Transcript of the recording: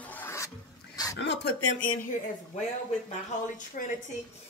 I'm going to put them in here as well with my Holy Trinity.